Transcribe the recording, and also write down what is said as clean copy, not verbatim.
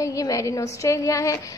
ये made in Australia है।